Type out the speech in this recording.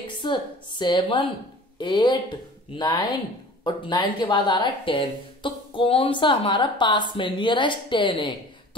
6 7 8 9 और 9 के बाद आ रहा है 10। तो कौन सा हमारा पास में नियरेस्ट 10 है?